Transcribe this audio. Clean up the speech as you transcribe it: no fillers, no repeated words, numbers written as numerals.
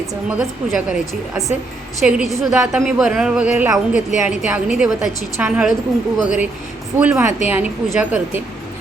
मगच पूजा करायची. असे शेगडीची सुद्धा आता मी बर्नर वगैरे लावून घेतले आणि त्या अग्निदेवताची छान हळद कुंकू वगैरे फूल वाहते आणि पूजा करते.